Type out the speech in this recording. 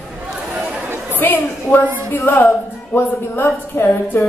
Finn was a beloved character.